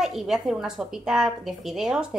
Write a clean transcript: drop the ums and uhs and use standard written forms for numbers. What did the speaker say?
Y voy a hacer una sopita de fideos.